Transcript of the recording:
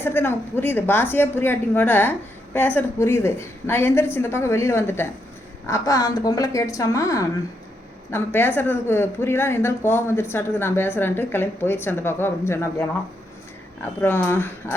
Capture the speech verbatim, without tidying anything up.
பேசுகிறது நமக்கு புரியுது. பாஷையே புரியாட்டியும் கூட பேசுகிறது புரியுது. நான் எந்திரிச்சு இந்த பக்கம் வெளியில் வந்துட்டேன். அப்போ அந்த பொம்பளை கேட்டுச்சாமா, நம்ம பேசுகிறதுக்கு புரியல, இருந்தாலும் கோவம் வந்துருச்சாட்டுருக்கு நான் பேசுகிறேன்ட்டு கிளம்பி போயிடுச்சு அந்த பக்கம் அப்படின்னு சொன்னாப்பிடியாமா. அப்புறம்.